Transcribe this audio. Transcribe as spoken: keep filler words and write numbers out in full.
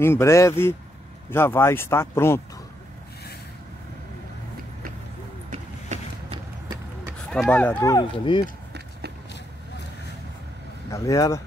Em breve já vai estar pronto. Os trabalhadores ali. Galera.